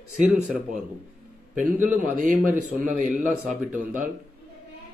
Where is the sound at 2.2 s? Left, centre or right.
Right.